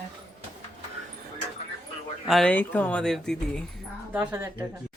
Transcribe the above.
আর এই তো আমাদের দিদি। 10,000 টাকা।